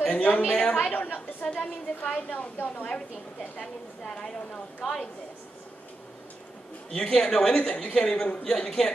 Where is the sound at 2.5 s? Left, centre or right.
Left.